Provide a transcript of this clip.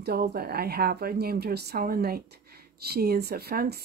Doll that I have. I named her Selenite. She is a